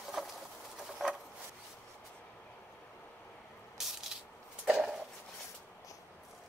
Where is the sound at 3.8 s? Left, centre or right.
Centre.